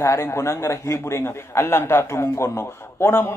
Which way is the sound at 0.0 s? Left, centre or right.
Left.